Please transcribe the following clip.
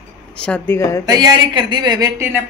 शादी का है तो। तैयारी कर दी वे बेटी ने।